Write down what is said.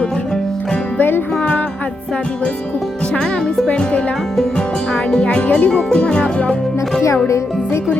होती. वेल, हा आजचा दिवस खूप छान आम्ही स्पेंड केला आणि I really hope तुम्हाला हा ब्लॉग नक्की आवडेल. जे कोणी.